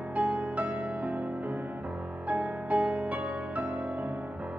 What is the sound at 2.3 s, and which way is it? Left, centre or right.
Music, right.